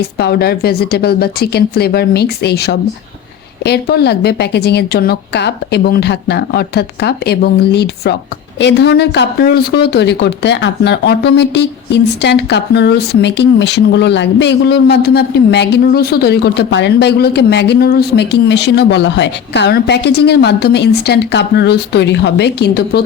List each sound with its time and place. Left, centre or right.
0.0 s a woman's voice: left